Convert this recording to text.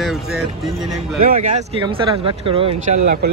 तीन जने। देखो गैस की कमसर बच करो इंशाल्लाह।